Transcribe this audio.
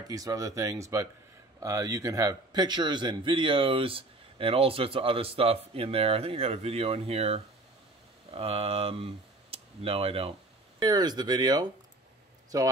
For other things, but you can have pictures and videos and all sorts of other stuff in there. I think I got a video in here. No, I don't. Here's the video. So